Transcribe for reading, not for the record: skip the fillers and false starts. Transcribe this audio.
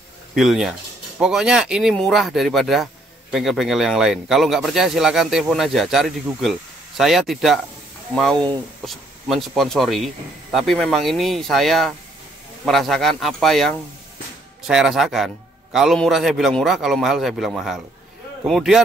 bilnya. Pokoknya ini murah daripada bengkel-bengkel yang lain. Kalau nggak percaya silakan telepon aja, cari di Google. Saya tidak mau mensponsori, tapi memang ini saya merasakan apa yang saya rasakan. Kalau murah saya bilang murah, kalau mahal saya bilang mahal. Kemudian